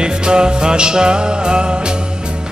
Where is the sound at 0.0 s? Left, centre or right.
Right.